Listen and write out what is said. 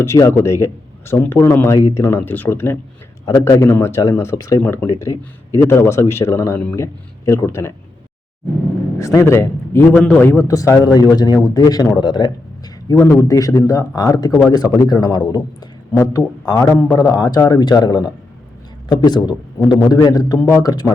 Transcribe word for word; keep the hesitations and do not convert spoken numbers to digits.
ಅರ್ಜಿ ಹಾಕೋದು ಹೇಗೆ, ಸಂಪೂರ್ಣ ಮಾಹಿತಿನ ನಾನು ತಿಳಿಸ್ಕೊಡ್ತೇನೆ. ಅದಕ್ಕಾಗಿ ನಮ್ಮ ಚಾನೆಲ್ನ ಸಬ್ಸ್ಕ್ರೈಬ್ ಮಾಡ್ಕೊಂಡಿಟ್ಟಿರಿ. ಇದೇ ಥರ ಹೊಸ ವಿಷಯಗಳನ್ನು ನಾನು ನಿಮಗೆ ಹೇಳ್ಕೊಡ್ತೇನೆ. ಸ್ನೇಹಿತರೆ, ಈ ಒಂದು ಐವತ್ತು ಸಾವಿರದ ಯೋಜನೆಯ ಉದ್ದೇಶ ನೋಡೋದಾದರೆ, ಈ ಒಂದು ಉದ್ದೇಶದಿಂದ ಆರ್ಥಿಕವಾಗಿ ಸಬಲೀಕರಣ ಮಾಡುವುದು ಮತ್ತು ಆಡಂಬರದ ಆಚಾರ ವಿಚಾರಗಳನ್ನು ತಪ್ಪಿಸುವುದು. ಒಂದು ಮದುವೆ ಅಂದರೆ ತುಂಬ ಖರ್ಚು.